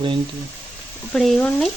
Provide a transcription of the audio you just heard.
ఇప్పుడు ఏంటి? ఇప్పుడు ఇవ్వండి.